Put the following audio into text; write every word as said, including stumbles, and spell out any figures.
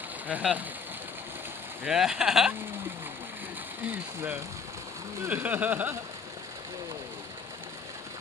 Yeah. Isla.